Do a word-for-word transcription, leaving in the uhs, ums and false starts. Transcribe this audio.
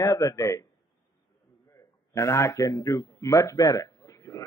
Other day, and I can do much better.